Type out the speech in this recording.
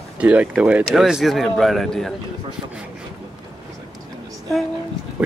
Do you like the way it tastes? It always gives me a bright idea.